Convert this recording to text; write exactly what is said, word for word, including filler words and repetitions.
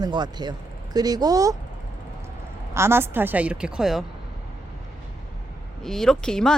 것 같아요. 그리고 아나스타샤 이렇게 커요. 이렇게 이만.